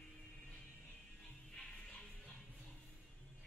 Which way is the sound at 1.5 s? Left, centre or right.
Centre.